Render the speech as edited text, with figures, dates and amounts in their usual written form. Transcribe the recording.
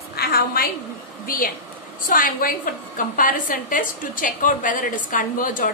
I have my Vn. So I am going for comparison test to check out whether it is converge or